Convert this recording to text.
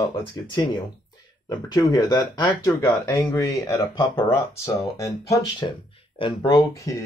Let's continue. Number 2 here, that actor got angry at a paparazzo and punched him and broke